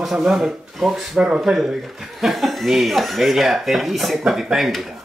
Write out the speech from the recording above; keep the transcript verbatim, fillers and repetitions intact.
Ma saan vähemalt kaks väravat välja lõigata. Nii, meil jääb veel viis sekundit mängida.